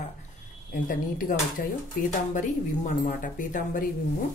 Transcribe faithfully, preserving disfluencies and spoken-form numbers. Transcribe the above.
ఎంత నీట్గా వచ్చాయో. పీతాంబరి విమ్ అనమాట, పీతాంబరి విమ్ము.